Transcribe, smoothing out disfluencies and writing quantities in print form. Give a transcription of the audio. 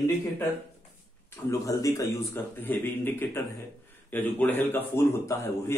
Indicator हम लोग हल्दी का यूज करते हैं, भी इंडिकेटर है, या जो गुड़हल का फूल होता है वो भी।